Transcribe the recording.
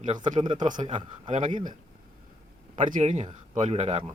Result വന്നിട്ട് എത്ര ദിവസമായി? ആ, അതാണെങ്കിൽ തന്നെ പഠിച്ചു കഴിഞ്ഞാൽ തോൽവിയുടെ കാരണം.